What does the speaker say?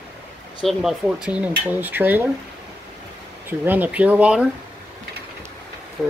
7x14 enclosed trailer to run the pure water for